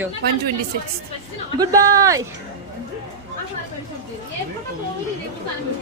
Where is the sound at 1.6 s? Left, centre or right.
Centre.